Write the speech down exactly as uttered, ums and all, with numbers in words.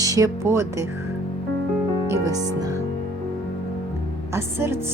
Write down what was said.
Ще подих і весна, а серце.